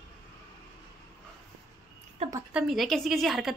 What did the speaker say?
कितना बदतमीज है, कैसी कैसी हरकत।